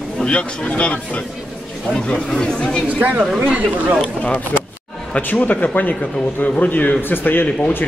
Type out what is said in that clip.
Ну, Якушеву не надо писать. Он уже открыл. С камеры выйдите, пожалуйста. А, все. А чего такая паника-то? Вот вроде все стояли по очереди.